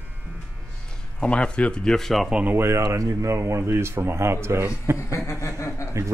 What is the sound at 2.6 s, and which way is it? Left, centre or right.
Speech, right.